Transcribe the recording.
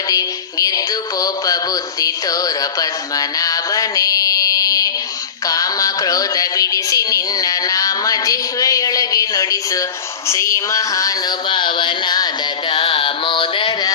ಗೆದ್ದು ಪೋಪ ಬುದ್ಧಿ ತೋರ ಪದ್ಮನಾಭನೇ. ಕಾಮ ಕ್ರೋಧ ಬಿಡಿಸಿ ನಿನ್ನ ನಾಮ ಜಿಹ್ವೆಯೊಳಗೆ ನುಡಿಸು ಶ್ರೀ ಮಹಾನುಭಾವನಾದ ದಾಮೋದರ.